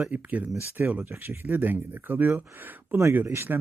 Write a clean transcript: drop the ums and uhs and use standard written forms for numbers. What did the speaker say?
ip gerilmesi T olacak şekilde dengede kalıyor. Buna göre işlem